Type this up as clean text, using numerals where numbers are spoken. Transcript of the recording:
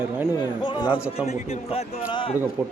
ரூபாய்னு எல்லோரும் சத்தம் போட்டு விட்டான். விடுங்க போட்டு.